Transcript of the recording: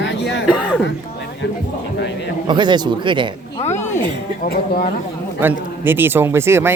มันเคยใส่สูทคือแท้ เอ้ยอบตนะ มันนิติส่งไปซื้อไหม